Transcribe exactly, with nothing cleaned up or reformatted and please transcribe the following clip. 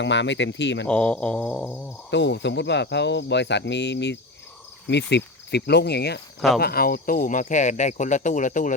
มาไม่เต็มที่มัน อ๋ออ๋อ ตู้สมมุติว่าเขาบริษัทมีมีมีสิบสิบลงอย่างเงี้ย ครับ แล้วก็เอาตู้มาแค่ได้คนละตู้ละตู้ละ